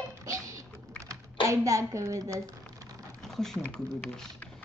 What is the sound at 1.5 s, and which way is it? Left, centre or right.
Speech, right.